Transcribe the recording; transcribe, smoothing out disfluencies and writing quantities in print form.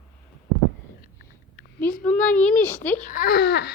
Biz bundan yemiştik.